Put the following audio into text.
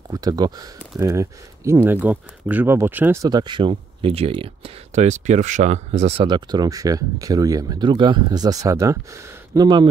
Tego innego grzyba, bo często tak się dzieje. To jest pierwsza zasada, którą się kierujemy. Druga zasada, no mamy